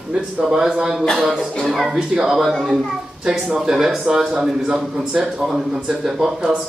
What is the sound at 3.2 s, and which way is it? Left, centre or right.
Speech, right.